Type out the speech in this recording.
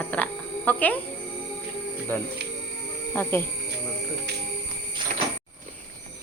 യാത്ര. Okay. Done. Okay.